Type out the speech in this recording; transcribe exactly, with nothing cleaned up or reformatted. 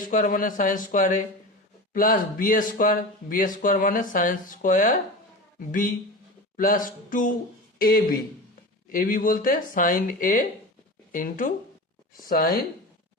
Square মানে sine square A plus B square, B square মানে sine square B plus two A B, A B বলতে sine A into sine.